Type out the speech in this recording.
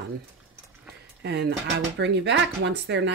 And I will bring you back once they're nice.